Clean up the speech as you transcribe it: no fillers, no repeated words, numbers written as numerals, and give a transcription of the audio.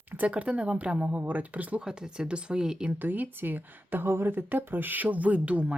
Ця картина вам прямо говорить прислухатися до своєї інтуїції та говорити те, про що ви думаєте.